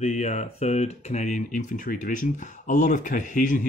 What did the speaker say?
The 3rd Canadian Infantry Division. A lot of cohesion here.